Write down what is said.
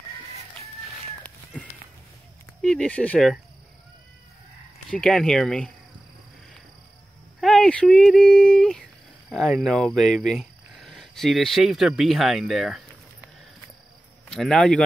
See, this is her. She can't hear me. Hi, sweetie. I know, baby. See, they shaved her behind there. And now you're going